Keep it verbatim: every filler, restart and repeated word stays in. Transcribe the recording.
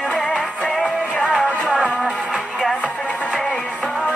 새겨줘. 네가 세상에서 제일.